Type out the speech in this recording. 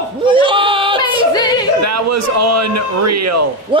What? Amazing! That was unreal.